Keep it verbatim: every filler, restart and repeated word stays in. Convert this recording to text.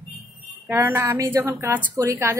কারণ আমি যখন কাজ করি, কাজের।